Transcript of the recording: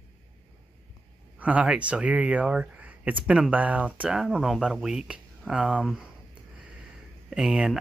Alright, so here you are. It's been about, I don't know, about a week. And